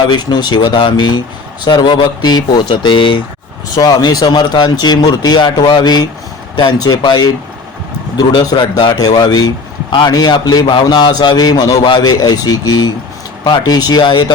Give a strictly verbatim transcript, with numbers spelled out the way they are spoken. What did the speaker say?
विष्णू शिवधामी सर्व भक्ती पोचते. स्वामी समर्थांची मूर्ती आठवावी, त्यांचे पायी दृढ श्रद्धा ठेवावी आणि आपली भावना असावी मनोभावे ऐसी की पाठीशी आहेत.